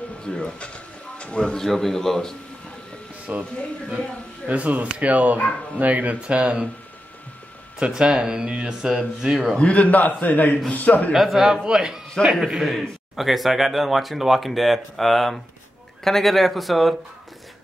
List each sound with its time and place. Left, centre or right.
0.2 s speech: left
3.3 s speech: right
4.5 s speech: right
5.1 s speech: right
7.9 s speech: centre
9.6 s a man's voice: left
11.1 s speech: centre